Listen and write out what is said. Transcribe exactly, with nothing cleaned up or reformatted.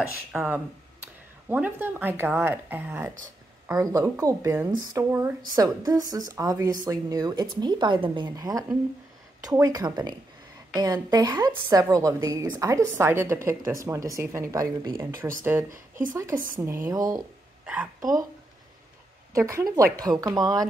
Um, one of them I got at our local bin store. So this is obviously new. It's made by the Manhattan Toy Company. And they had several of these. I decided to pick this one to see if anybody would be interested. He's like a snail apple. They're kind of like Pokemon.